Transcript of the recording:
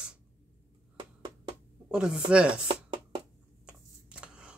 What is this?